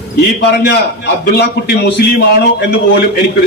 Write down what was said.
ഈ പറഞ്ഞ അബ്ദുള്ള കുട്ടി മുസ്ലിം ആണോ എന്ന് പോലും എനിക്കൊരു